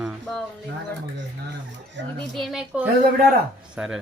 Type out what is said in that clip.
బాగుంది ఇది కూడా. ఇది దీని మీద సరే.